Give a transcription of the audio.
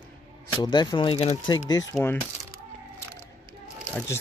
So definitely gonna take this one. I just